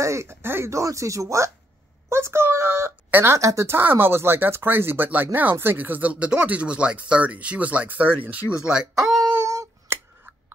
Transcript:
Hey, dorm teacher, what's going on? And at the time I was like, that's crazy. But like now I'm thinking, because the dorm teacher was like 30. She was like 30 and she was like,